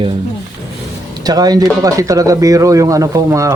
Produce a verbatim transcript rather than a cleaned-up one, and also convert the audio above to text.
Tsaka hindi po kasi talaga biro yung ano po mga.